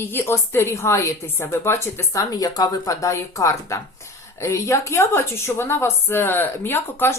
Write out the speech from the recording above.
Її остерігаєтеся. Ви бачите самі, яка випадає карта. Як я бачу, що вона вас, м'яко кажучи,